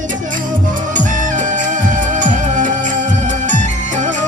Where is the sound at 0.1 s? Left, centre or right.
Right.